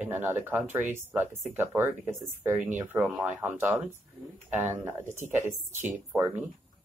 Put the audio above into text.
In another countries like Singapore because it's very near from my hometown and the ticket is cheap for me.